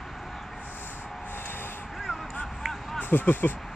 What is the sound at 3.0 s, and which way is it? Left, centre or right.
Speech, left.